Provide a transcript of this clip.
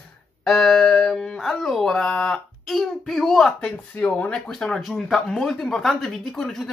Allora, in più, attenzione, questa è un'aggiunta molto importante, vi dico un'aggiunta.